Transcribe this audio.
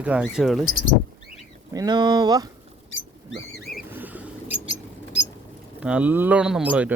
കാഴ്ചകൾ. മിനോ വാ, നല്ലോണം നമ്മളായിട്ട്.